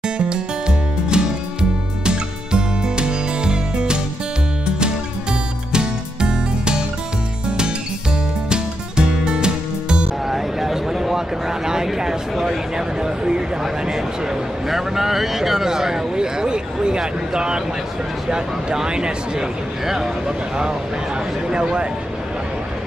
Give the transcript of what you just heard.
Guys, when you're walking around ICAST floor, you never know who you're going to run into. Never know who you're going to see. We got Godwin from Duck Dynasty. Yeah. Oh, man. You know what?